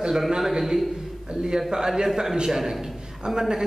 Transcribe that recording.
البرنامج اللي يرفع من شأنك. أما أنك.